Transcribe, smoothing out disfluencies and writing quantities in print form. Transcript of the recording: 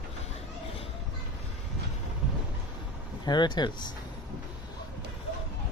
Here it is.